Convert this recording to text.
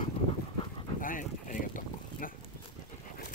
はい、ありがとう。な。